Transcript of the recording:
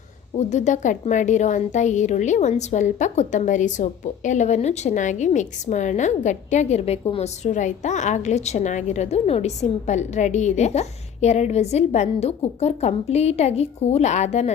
ಉದ್ದುದ್ದ cut ಮಾಡಿರೋ ಅಂಥ ಈರುಳ್ಳಿ, ಒಂದು ಸ್ವಲ್ಪ ಕೊತ್ತಂಬರಿ ಸೊಪ್ಪು ಎಲ್ಲವನ್ನು ಚೆನ್ನಾಗಿ ಮಿಕ್ಸ್ ಮಾಡೋಣ. ಗಟ್ಟಿಯಾಗಿರಬೇಕು ಮೊಸರು ರಾಯ್ತ, ಆಗಲೇ ಚೆನ್ನಾಗಿರೋದು. ನೋಡಿ, ಸಿಂಪಲ್ ರೆಡಿ ಇದೆ. ಈಗ 2 ವಿಸಿಲ್ ಬಂದು ಕುಕ್ಕರ್ ಕಂಪ್ಲೀಟಾಗಿ ಕೂಲ್ ಆದ.